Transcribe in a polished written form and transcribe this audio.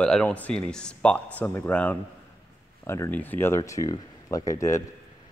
But I don't see any spots on the ground underneath the other two like I did.